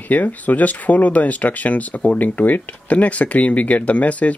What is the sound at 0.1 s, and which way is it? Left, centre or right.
Speech, left.